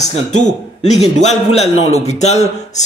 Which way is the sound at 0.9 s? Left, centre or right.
Left.